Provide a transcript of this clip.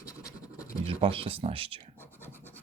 Liczba 16.